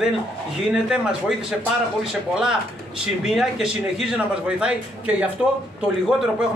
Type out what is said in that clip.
Δεν γίνεται, μας βοήθησε πάρα πολύ σε πολλά σημεία και συνεχίζει να μας βοηθάει και γι' αυτό το λιγότερο που έχουμε.